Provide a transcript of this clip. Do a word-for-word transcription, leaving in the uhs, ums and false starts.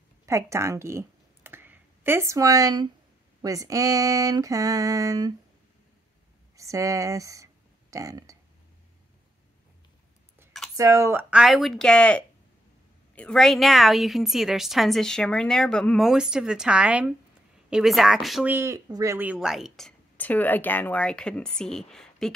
Paktangki. This one was inconsistent. So I would get, right now you can see there's tons of shimmer in there, but most of the time it was actually really light to, again, where I couldn't see.